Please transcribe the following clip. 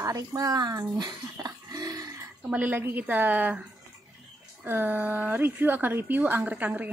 Arikmang. Kembali lagi kita akan review anggrek-anggrek.